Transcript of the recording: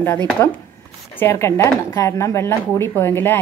അതിപ്പം ചേർക്കണ്ട, കാരണം വെള്ളം കൂടിപ്പോയെങ്കിൽ.